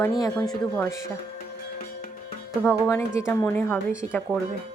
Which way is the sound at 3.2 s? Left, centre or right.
Centre.